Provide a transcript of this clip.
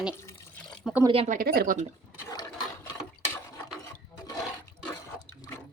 ముక్క ములిగేంత వరకు అయితే సరిపోతుంది.